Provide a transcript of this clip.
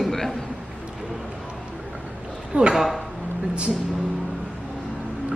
거야? 헐, 나.